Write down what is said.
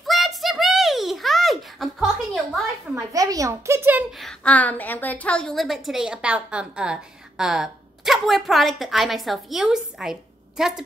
Blanche Debris! Hi! I'm talking to you live from my very own kitchen. I'm going to tell you a little bit today about a Tupperware product that I myself use. I tested.